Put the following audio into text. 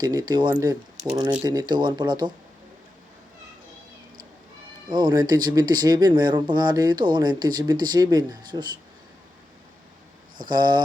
1981 din. Puro 1981 pala to. Oh, 1977. Mayroon pa nga dito. Oh, 1977. Sus. Aka.